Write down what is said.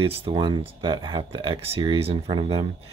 It's the ones that have the X series in front of them.